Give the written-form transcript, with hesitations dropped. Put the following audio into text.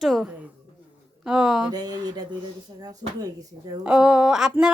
ও। এটা দইরা গেছে গা, ছোট হয়ে গেছে। ও, আপনার।